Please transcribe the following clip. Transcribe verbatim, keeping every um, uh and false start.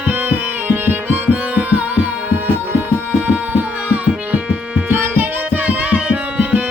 হেরিব গো। আমি জলের ছায়ায় রূপ।